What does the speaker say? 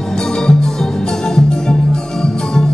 (no speech)